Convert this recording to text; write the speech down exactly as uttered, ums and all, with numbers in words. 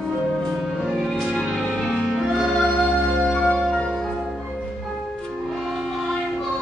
(no speech)